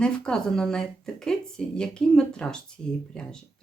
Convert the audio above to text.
Не вказано на етикетці, який метраж цієї пряжі.